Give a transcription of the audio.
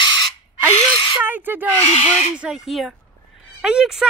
Are you excited all the birdies are here? Are you excited?